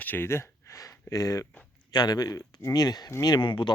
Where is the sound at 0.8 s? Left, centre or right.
Left.